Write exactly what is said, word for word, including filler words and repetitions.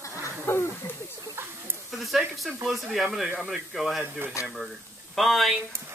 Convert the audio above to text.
For the sake of simplicity, I'm gonna I'm gonna go ahead and do it hamburger. Fine.